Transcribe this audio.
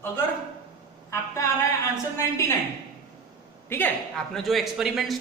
अगर आपका आ रहा है आंसर 99, ठीक है, आपने जो एक्सपेरिमेंट।